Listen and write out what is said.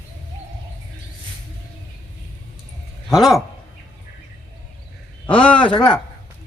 Hello, હા સગલા.